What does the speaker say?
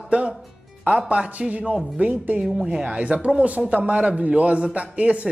A partir de R$ 91. A promoção tá maravilhosa, tá excelente.